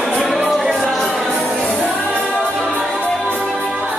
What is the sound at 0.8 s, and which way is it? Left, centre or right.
Music, centre.